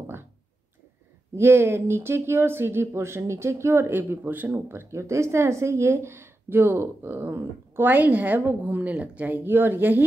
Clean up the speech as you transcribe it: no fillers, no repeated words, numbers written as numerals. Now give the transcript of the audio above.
होगा। ये नीचे की ओर CD portion नीचे की ओर, AB portion ऊपर की ओर। तो इस तरह से ये जो कॉइल है वो घूमने लग जाएगी और यही।